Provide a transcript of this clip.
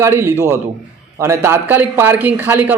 લીધું હતું અને તાત્કાલિક પાર્કિંગ ખાલી કરવા.